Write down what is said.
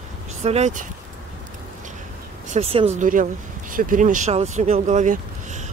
Представляете? Совсем сдурела. Все перемешалось у меня в голове.